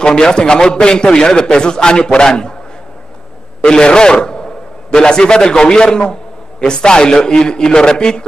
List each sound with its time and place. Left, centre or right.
0.0 s a man's voice: centre
3.6 s a man's voice: centre